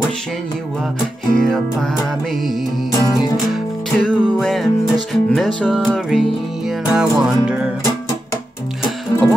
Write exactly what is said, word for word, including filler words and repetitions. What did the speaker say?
Wishing you were here by me to end this misery. And I wonder, I